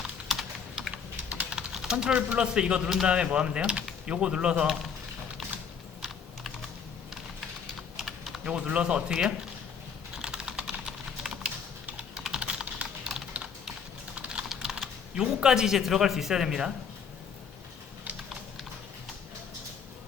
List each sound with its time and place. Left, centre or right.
0.3 s typing: centre
1.3 s typing: centre
2.1 s speech: centre
4.6 s speech: centre
7.9 s typing: centre
8.4 s speech: centre
10.2 s typing: centre
14.2 s typing: centre
14.5 s speech: centre